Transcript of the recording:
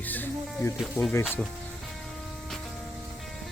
Beautiful, guys. So.